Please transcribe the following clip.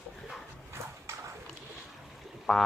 ปลา